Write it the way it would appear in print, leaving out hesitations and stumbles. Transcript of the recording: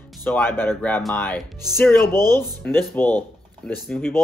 So I better grab my cereal bowls. And this bowl, the Snoopy bowl.